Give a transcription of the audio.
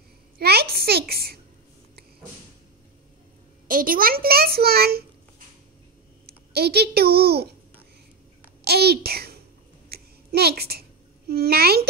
Write 6. 81 plus 1, 82. 8. Next, 90.